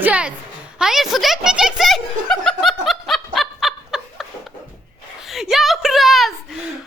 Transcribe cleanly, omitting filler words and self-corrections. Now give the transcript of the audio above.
Dökeceğiz. Hayır, su dökmeyeceksin. Ya Uras.